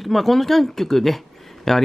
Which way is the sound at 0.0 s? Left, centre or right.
Centre.